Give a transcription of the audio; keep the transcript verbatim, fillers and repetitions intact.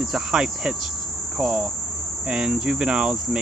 It's a high-pitched call, and juveniles may